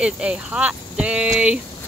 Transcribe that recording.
Is a hot day.